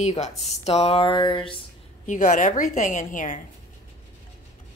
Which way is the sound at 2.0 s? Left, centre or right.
Left.